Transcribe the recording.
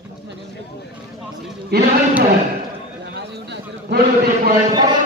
11-7। ପୁଣି ଗୋଟିଏ ପଏଣ୍ଟ।